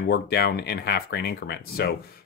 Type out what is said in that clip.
Work down in half grain increments. So